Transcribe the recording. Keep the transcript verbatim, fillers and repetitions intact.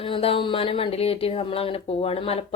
അതാ ഉമ്മാനെ വണ്ടിയിൽ കയറ്റി നമ്മളങ്ങനെ പോവാണ്. മലപ്പുറം.